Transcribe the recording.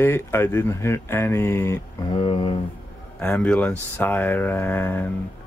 I didn't hear any ambulance siren.